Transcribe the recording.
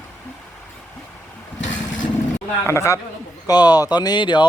นะครับ ก็ตอนนี้เดี๋ยว